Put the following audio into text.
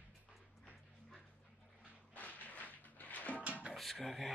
Let's go.